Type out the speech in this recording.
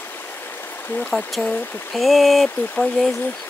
Pw qhov chaw phem phem pw pob zeb xwb.